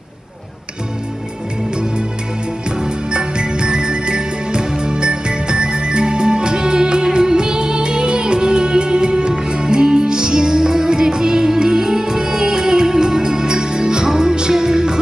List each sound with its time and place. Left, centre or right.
2.8 s music: right